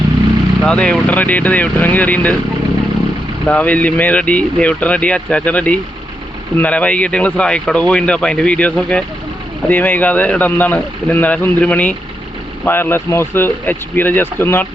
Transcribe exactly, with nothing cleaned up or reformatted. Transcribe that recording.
ആ ദേവുട്ടൻ റെഡി ആയിട്ട് ദേവുട്ടനും കയറിയിട്ടുണ്ട്. ഇതാ വല്യമ്മ റെഡി, ദേവുട്ടൻ റെഡി, അച്ചാച്ചൻ റെഡി. ഇന്നലെ വൈകിട്ട് ഞങ്ങൾ സ്രായിക്കട പോയിട്ടുണ്ട്. അപ്പോൾ അതിന്റെ വീഡിയോസൊക്കെ അധികം വൈകാതെ ഇടുന്നതാണ്. പിന്നെ ഇന്നലെ സുന്ദരിമണി wireless mouse H പിയുടെ ജസ്റ്റ് ഒന്ന്.